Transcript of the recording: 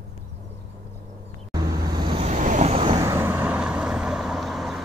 (no speech)